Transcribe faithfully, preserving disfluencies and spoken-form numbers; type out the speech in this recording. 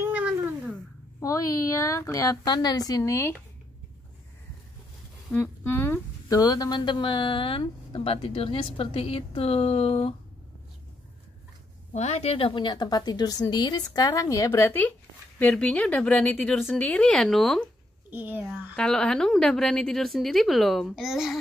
Teman-teman tuh. Oh iya, kelihatan dari sini. Mm-mm. Tuh teman-teman, tempat tidurnya seperti itu. Wah, dia udah punya tempat tidur sendiri sekarang ya. Berarti Barbie-nya udah berani tidur sendiri ya, Num? Iya. Kalau Hanum udah berani tidur sendiri belum?